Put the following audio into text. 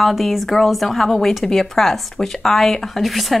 How these girls don't have a way to be oppressed, which I 100%